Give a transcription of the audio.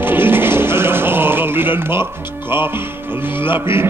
Pitkä ja vaarallinen matka läpi.